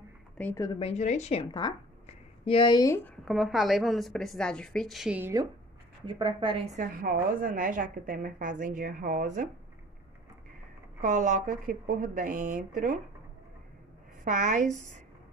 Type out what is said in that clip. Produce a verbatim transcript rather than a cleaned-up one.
Tem tudo bem direitinho, tá? E aí, como eu falei, vamos precisar de fitilho, de preferência rosa, né? Já que o tema é fazendinha rosa. Coloca aqui por dentro, faz.